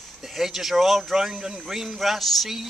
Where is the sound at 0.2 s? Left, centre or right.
Centre.